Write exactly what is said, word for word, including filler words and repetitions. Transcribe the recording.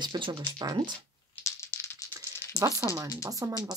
Ich bin schon gespannt. Wassermann, Wassermann, Wassermann.